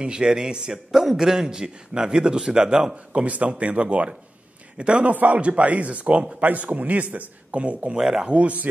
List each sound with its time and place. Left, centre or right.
0.0 s a man's voice: right
3.3 s a man's voice: right
5.0 s a man's voice: right
7.5 s a man's voice: right
8.0 s a man's voice: centre
8.3 s a man's voice: right